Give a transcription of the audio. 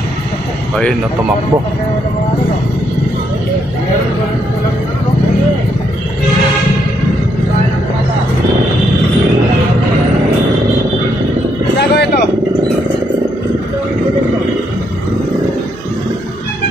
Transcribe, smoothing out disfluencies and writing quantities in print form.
Ayun, no, tumakbo. Gagawin ito.